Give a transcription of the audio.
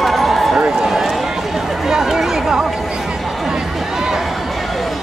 There we go. Yeah, there you go.